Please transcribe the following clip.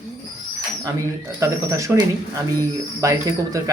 আমি তাদের কথা শুনিনি, আমি বাইরে থেকে কবুতর।